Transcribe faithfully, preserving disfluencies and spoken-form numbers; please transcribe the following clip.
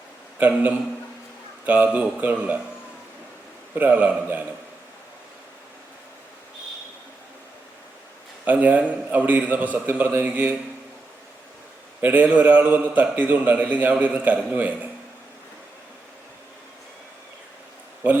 കണ്ണും കാതും ഒക്കെ ഉള്ള ഒരാളാണ് ഞാനും. ആ ഞാൻ അവിടെ ഇരുന്നപ്പോൾ സത്യം പറഞ്ഞാൽ എനിക്ക് ഇടയിൽ ഒരാൾ വന്ന് തട്ടിയത് കൊണ്ടാണ്, ഇല്ലെങ്കിൽ ഞാൻ അവിടെ ഇരുന്ന് കരഞ്ഞു പോയേനെ.